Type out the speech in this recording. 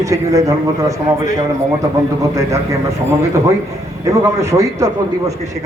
জুলাই ধর্মতলা সমাবেশে আমরা মমতা বন্দ্যোপাধ্যায় ডাকে আমরা সমবেত হই এবং আমরা শহীদ তর্পণ দিবসকে সেখানে।